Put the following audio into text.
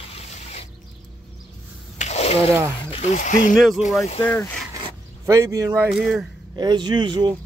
But there's P Nizzle right there. Fabian right here, as usual.